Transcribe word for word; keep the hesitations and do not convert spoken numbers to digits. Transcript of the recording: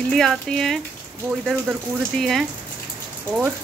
बिल्ली आती हैं, वो इधर उधर कूदती हैं और।